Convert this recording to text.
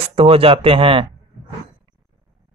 हो जाते हैं।